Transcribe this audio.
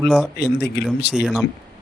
എന്തെങ്കിലും ചെയ്യണം.